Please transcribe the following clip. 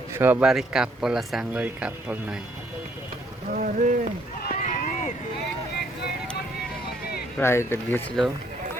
সবারই কাপড় আছে, আঙ্গরি কাপড় নাই। প্রায় গিয়েছিল।